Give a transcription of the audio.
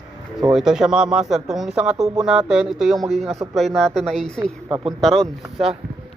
So ito siya mga master. Itong isang tubo natin, ito yung magiging supply natin na AC papunta ron sa